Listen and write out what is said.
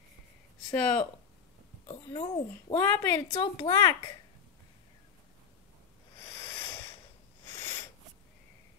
So, oh no, what happened? It's all black.